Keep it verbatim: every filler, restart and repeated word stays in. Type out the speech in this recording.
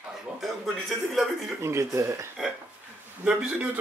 Ngodi, c'est ce qu'il avait dit. Ingeta. Na biso nyonso.